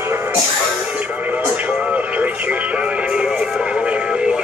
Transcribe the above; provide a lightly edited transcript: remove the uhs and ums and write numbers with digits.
2112, 327 New York.